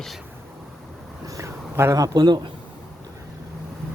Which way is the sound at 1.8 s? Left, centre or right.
Right.